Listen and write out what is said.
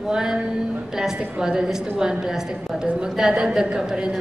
One plastic bottle is to one plastic bottle. Magdadagdag ka pa rin ng